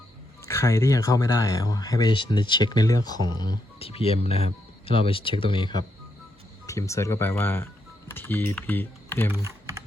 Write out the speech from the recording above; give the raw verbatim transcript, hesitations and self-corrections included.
ใครที่ยังเข้าไม่ได้อะให้ไปเช็คในเรื่องของ T P M นะครับให้เราไปเช็คตรงนี้ครับ พิมพ์ search เข้าไปว่า T P M.